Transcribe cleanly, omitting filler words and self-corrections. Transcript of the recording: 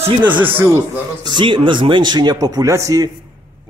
Всі на ЗСУ, всі на зменшення популяції.